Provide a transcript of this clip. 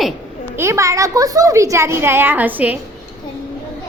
એ બાળકો શું વિચારી રહ્યા હશે?